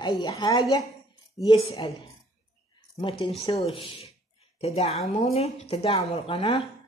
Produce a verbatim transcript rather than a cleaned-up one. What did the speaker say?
أي حاجة يسأل. ما تنسوش تدعموني، تدعموا القناة.